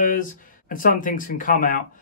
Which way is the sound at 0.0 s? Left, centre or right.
Left.